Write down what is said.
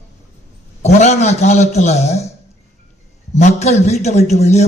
corona காலத்துல மக்கள் வீட்டை விட்டு வெளியே